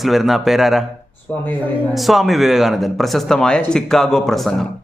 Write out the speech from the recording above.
വരുന്ന പേരാരാ? സ്വാമി വിവേകാനന്ദൻ. സ്വാമി വിവേകാനന്ദൻ. പ്രശസ്തമായ ചിക്കാഗോ പ്രസംഗം.